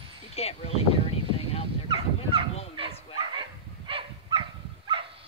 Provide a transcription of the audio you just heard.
You can't really hear anything out there because the wind's blowing this way.